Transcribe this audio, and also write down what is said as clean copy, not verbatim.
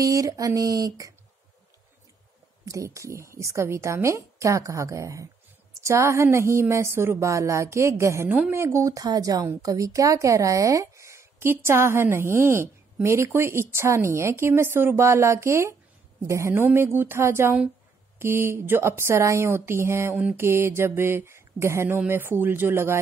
अनेक। देखिए इस कविता में क्या कहा गया है। चाह नहीं मैं सुरबाला के गहनों में गूंथा जाऊं। कवि क्या कह रहा है कि चाह नहीं, मेरी कोई इच्छा नहीं है कि मैं सुरबाला के गहनों में गूंथा जाऊं, कि जो अप्सराएं होती हैं उनके जब गहनों में फूल जो लगाए।